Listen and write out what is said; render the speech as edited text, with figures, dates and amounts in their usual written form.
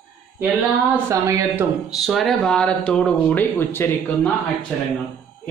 എല്ലാ സമയത്തും സ്വരഭാരത്തോടുകൂടി ഉച്ചരിക്കുന്ന അക്ഷരങ്ങൾ.